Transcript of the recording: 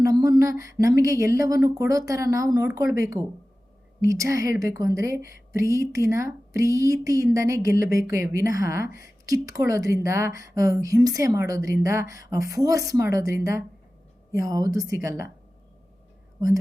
ನಮ್ಮನ್ನು ನಮಗೆ ಎಲ್ಲವನ್ನು ಕೊಡೋ ಥರ ನಾವು ನೋಡ್ಕೊಳ್ಬೇಕು. ನಿಜ ಹೇಳಬೇಕು ಅಂದರೆ ಪ್ರೀತಿನ ಪ್ರೀತಿಯಿಂದನೇ ಗೆಲ್ಲಬೇಕೇ ವಿನಃ ಕಿತ್ಕೊಳ್ಳೋದ್ರಿಂದ, ಹಿಂಸೆ ಮಾಡೋದ್ರಿಂದ, ಫೋರ್ಸ್ ಮಾಡೋದ್ರಿಂದ ಯಾವುದು ಸಿಗಲ್ಲ. ಒಂದು.